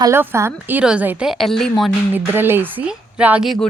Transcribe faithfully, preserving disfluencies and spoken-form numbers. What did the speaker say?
Hello ఫ్యామ్, ఈరోజు అయితే ఎర్లీ మార్నింగ్ నిద్రలేసి రాగి.